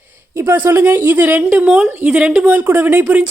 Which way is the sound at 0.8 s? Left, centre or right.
Right.